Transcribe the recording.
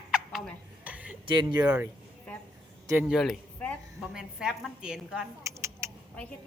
เอาไหม January. Feb. January. Feb บ่แม่นแฟบมันเจนก่อน ไปเฮ็ด